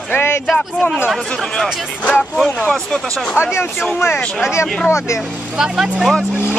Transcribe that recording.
Ei, da, cum nu? Da, cum nu? Ocupați tot așa. Avem filmări, avem probe. Vă aflați? Luați.